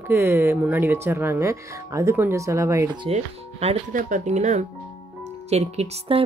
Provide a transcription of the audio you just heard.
முன்னாடி வச்சிடுறாங்க. அது கொஞ்சம் செலவாயிடுச்சு. அடுத்ததாக பார்த்திங்கன்னா, சரி கிட்ஸ் தான்.